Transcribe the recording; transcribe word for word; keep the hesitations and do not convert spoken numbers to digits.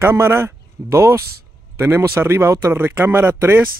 Cámara, dos. Tenemos arriba otra recámara, tres.